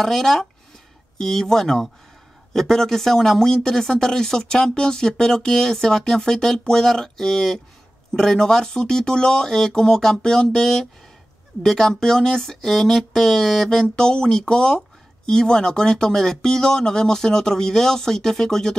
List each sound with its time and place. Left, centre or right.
0.0 s speech: centre
13.9 s speech: centre